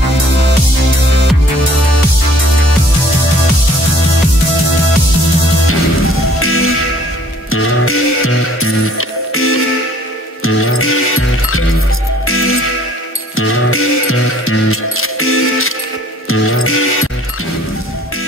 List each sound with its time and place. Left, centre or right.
6.4 s music: left